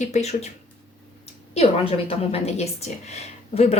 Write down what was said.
Пишуть. І оранжевий там у мене є. Вибрала.